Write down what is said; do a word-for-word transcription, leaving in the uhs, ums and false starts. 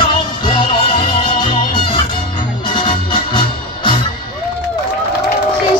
谢。